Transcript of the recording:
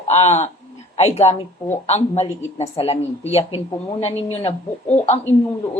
Ay gamit po ang maliit na salamin. Tiyakin po muna ninyo na buo ang inyong loob.